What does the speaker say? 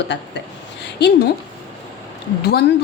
ಗೊತ್ತಾಗ್ತದೆ. ಇನ್ನು ದ್ವಂದ್ವ.